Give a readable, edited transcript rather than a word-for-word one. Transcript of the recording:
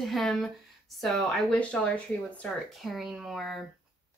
To him. So I wish Dollar Tree would start carrying more.